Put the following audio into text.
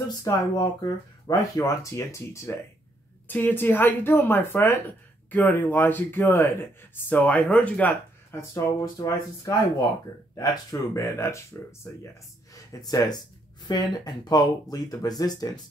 Of Skywalker right here on TNT today. TNT, how you doing, my friend? Good, Elijah, good. So I heard you got Star Wars The Rise of Skywalker. That's true, man, that's true. So yes, it says Finn and Poe lead the resistance.